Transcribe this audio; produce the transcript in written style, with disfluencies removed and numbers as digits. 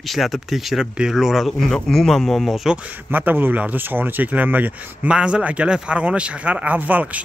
Ishlatib tekshirib berilaveradi. Unda umuman muammosi yo'q. Motobloklarda soni cheklanmagan. Manzil, akalar, Farg'ona shahar, Avval.